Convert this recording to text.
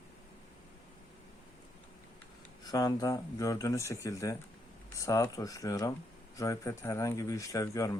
Şu anda gördüğünüz şekilde sağa tuşluyorum. Joypad herhangi bir işlev görmüyor.